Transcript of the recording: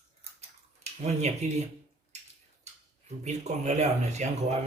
มันเงียบที่ดี ปิดกล้องแล้วแล้วเนี่ยเสียงเขาว่า